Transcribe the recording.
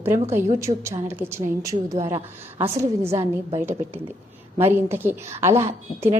ప్రముఖ యూట్యూబ్ ఛానల్కి ఇచ్చిన ఇంటర్వ్యూ ద్వారా అసలు నిజాన్ని బయటపెట్టింది. మరి ఇంతకీ అలా తిన